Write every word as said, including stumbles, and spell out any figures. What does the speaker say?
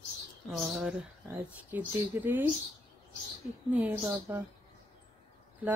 और आज की डिग्री कितनी है बाबा?